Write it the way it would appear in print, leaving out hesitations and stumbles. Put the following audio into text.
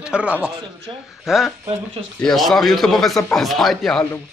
Թռավ։ Հա? Facebook չես։ Ես սաղ YouTube-ով հեսա պաս հայտնի հալում։